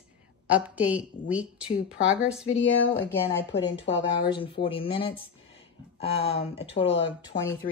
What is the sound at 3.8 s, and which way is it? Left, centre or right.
Speech, centre.